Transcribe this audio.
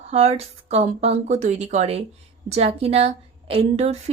Hertz কম্পাঙ্ক তৈরি করে, যা কিনা এন্ডোরফিন।